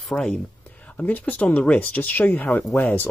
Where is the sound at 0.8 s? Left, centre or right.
Left.